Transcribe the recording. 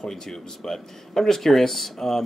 Cointube's, but I'm just curious.